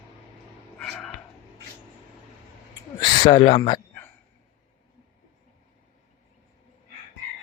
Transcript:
Salamat.